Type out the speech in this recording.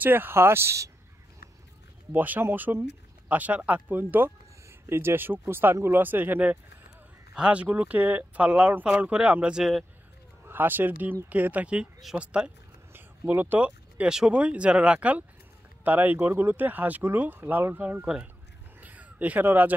হাঁস বর্ষা মৌসুম আসার আগ পর্যন্ত এই যে শুকনো স্থানগুলো আছে, এখানে হাঁসগুলোকে লালন পালন করে আমরা যে হাঁসের ডিম খেয়ে থাকি সস্তায়, মূলত এসবই যারা রাখাল তারা এই গড়গুলোতে হাঁসগুলো লালন পালন করে। এখানেও রাজা।